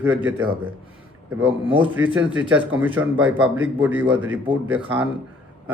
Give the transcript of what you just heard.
ফেরত যেতে হবে। এবং most recent research commission by public body was report the Khan.